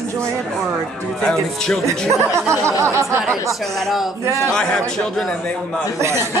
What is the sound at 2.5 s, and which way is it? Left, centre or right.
Speech, right.